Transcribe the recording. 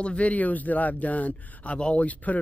The videos that I've done, I've always put it